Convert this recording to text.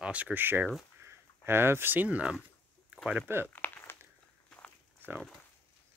Oscar Scherer have seen them quite a bit. So.